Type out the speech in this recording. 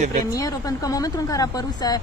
Premierul, pentru că în momentul în care apăruse